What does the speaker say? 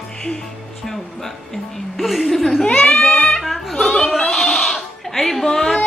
Coba yang ini. Ay, botak loh. Ay, botak.